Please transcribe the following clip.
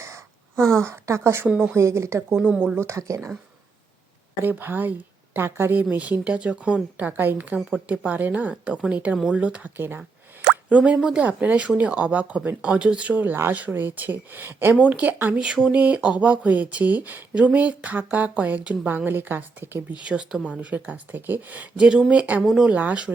টাকা শূন্য হয়ে গেলে এটার কোনো মূল্য থাকে না। আরে ভাই, টাকার এই মেশিনটা যখন টাকা ইনকাম করতে পারে না, তখন এটার মূল্য থাকে না। রুমের মধ্যে আপনারা শুনে অবাক হবেন, অজস্র লাশ রয়েছে। এমনকি আমি শুনে অবাক হয়েছি রুমে থাকা কয়েকজন বাঙালির কাছ থেকে, বিশ্বস্ত মানুষের কাছ থেকে, যে রুমে এমনও লাশ।